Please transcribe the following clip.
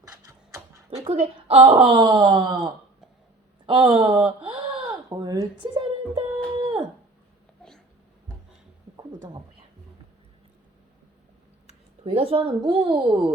도희 크게 아, 아, 옳지, 잘한다. 코 묻은 거 뭐야? 도희가 좋아하는 무.